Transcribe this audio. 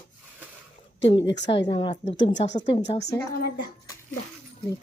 তুমি দেখছো, ওই যে আমার, তুমি যাও, তুমি যাও। আমার দাও।